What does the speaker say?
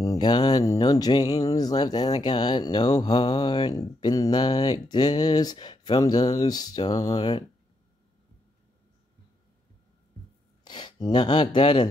Got no dreams left and I got no heart. Been like this from the start. Not that I